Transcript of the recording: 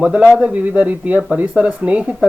ಮೊದಲಾದ ವಿವಿಧ ರೀತಿಯ ಪರಿಸರ ಸ್ನೇಹಿ.